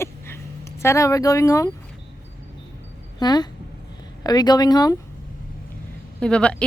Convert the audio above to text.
Sarah, we're going home? Huh? Are we going home? May babae.